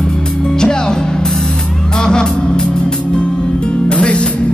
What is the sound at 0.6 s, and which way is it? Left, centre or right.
Music, centre.